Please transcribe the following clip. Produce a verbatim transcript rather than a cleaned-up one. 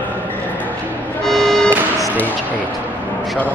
Stage eight. Shuttle.